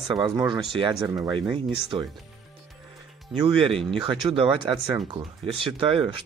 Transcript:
Возможности ядерной войны не стоит. Не уверен, не хочу давать оценку. Я считаю,